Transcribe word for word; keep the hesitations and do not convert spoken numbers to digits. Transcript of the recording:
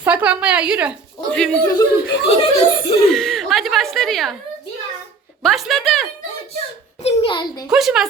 Saklanmaya yürü. Hadi başla Rüya. Başladı. Kim geldi? Koşun.